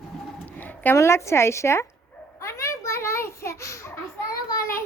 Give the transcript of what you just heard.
কেমন লাগছে আয়েশা? অনেক ভালো হয়েছে। আসলে।